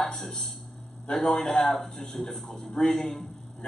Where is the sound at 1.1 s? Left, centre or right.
Centre.